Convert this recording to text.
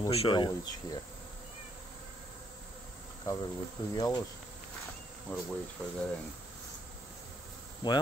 We'll show you. It's here. Covered with two yellows. We'll wait for the rain. Well,